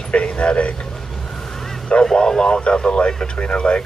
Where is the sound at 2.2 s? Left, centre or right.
Left.